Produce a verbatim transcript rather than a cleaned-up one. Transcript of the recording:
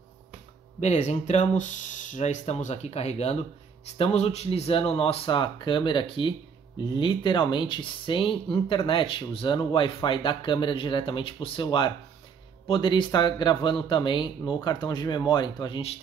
Beleza, entramos, já estamos aqui carregando. Estamos utilizando nossa câmera aqui, literalmente sem internet, usando o Wi-Fi da câmera diretamente para o celular. Poderia estar gravando também no cartão de memória, então a gente